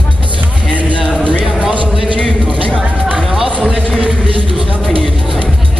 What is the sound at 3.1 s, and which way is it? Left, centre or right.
Music, centre.